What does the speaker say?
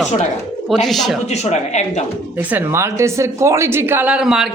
টাকা। 2500। 2500 টাকা একদম। দেখছেন মাল্টেসের quality, colour, mark.